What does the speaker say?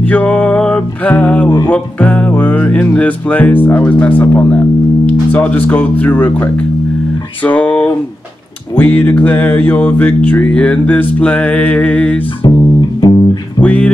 Your power, what power in this place. I always mess up on that. So I'll just go through real quick. So, we declare your victory in this place. We